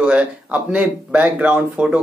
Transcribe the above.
है अपने background photo.